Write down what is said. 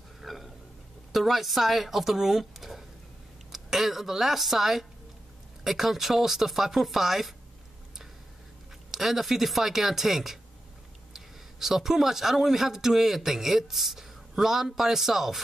the right side of the room, and on the left side it controls the 5.5 and the 55-gallon tank. So pretty much I don't even have to do anything. It's run by itself.